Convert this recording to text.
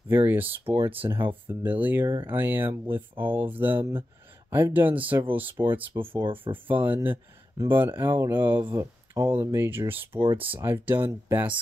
various sports and how familiar I am with all of them. I've done several sports before for fun, but out of all the major sports, I've done